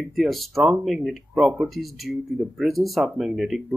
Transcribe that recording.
Their strong magnetic properties due to the presence of magnetic